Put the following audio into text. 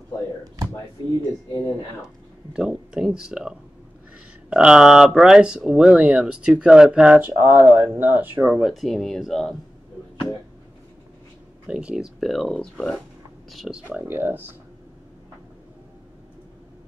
Players. My feed is in and out. I don't think so. Bryce Williams, two-color patch auto. I'm not sure what team he is on. Let me check. I think he's Bills, but it's just my guess.